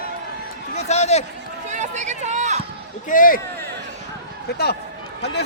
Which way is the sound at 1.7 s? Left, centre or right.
Right.